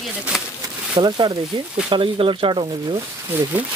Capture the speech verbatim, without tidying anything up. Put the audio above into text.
ये देखो colour chart देखिए, कुछ अलग ही कलर चार्ट होंगे व्यूअर्स। ये देखिए।